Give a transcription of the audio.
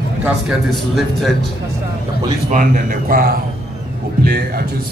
Casket is lifted, the police band and the choir will play.